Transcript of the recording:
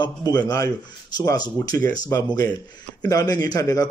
Sibabuke ngayo, sikwazi ukuthi ke sibamukele. Indawo engiyithande.